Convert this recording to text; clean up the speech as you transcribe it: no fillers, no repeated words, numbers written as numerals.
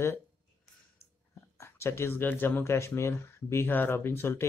சத்தீஸ்கர், ஜம்மு காஷ்மீர், பீகார் அப்படின்னு சொல்லிட்டு.